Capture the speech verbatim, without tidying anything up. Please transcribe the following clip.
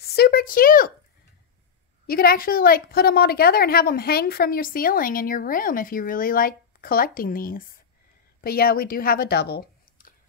Super cute. You could actually like put them all together and have them hang from your ceiling in your room if you really like collecting these. But yeah, we do have a double.